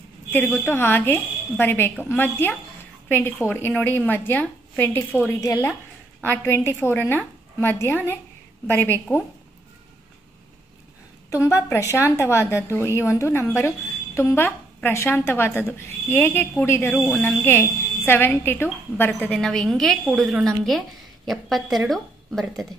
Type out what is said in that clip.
ತಿರುಗುತ್ತೋ ಹಾಗೆ ಬರಿಬೇಕು. ಮಧ್ಯ 24, ಇಲ್ಲಿ ನೋಡಿ, ಮಧ್ಯ 24 ಇದೆಯಲ್ಲ, ಆ 24ನ್ನು ಮಧ್ಯಾಹ್ನ ಬರಿಬೇಕು. ತುಂಬ ಪ್ರಶಾಂತವಾದದ್ದು ಈ ಒಂದು ನಂಬರು, ತುಂಬ ಪ್ರಶಾಂತವಾದದ್ದು. ಹೇಗೆ ಕೂಡಿದರೂ ನಮಗೆ 72 ಬರ್ತದೆ. ನಾವು ಹೆಂಗೆ ಕೂಡಿದ್ರು ನಮಗೆ 72 ಬರ್ತದೆ.